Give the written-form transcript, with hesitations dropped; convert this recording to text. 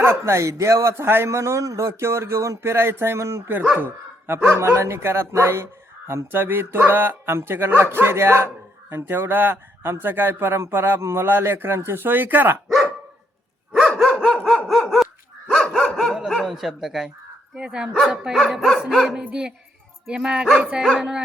करत नाही. देवाच हाय म्हणून डोक्यावर घेऊन फिरायचं आहे म्हणून फिरतो आपण, मनाने करत नाही. आमचा बी थोडा आमच्याकडे लक्ष द्या आणि तेवढा आमचा काय परंपरा मुला लेकरांची सोयी करा. बोला दोन शब्द काय. तेच आमचं पहिल्यापासून हे मागायचं आहे म्हणून.